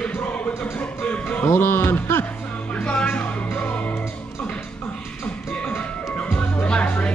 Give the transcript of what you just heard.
Hold on. You're fine.